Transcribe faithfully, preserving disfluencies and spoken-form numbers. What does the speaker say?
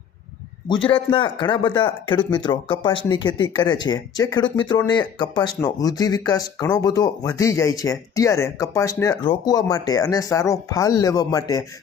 ગુજરાતના ઘણા બધા ખેડૂત મિત્રો કપાસની ખેતી કરે છે. જે ખેડૂત મિત્રોને કપાસનો વૃદ્ધિ વિકાસ ઘણો બધો વધી જાય છે, ત્યારે કપાસને રોકવા માટે અને સારો ફાલ લેવા માટે.